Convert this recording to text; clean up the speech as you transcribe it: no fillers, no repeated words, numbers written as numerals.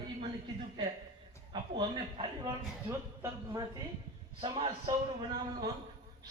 એ મને કીધું કે આપુ, અમે પાલીવાલ જ્યોત તરફમાંથી સમાજ સૌર બનાવવાનો અંક.